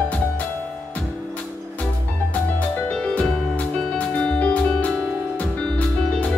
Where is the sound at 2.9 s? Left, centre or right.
Centre.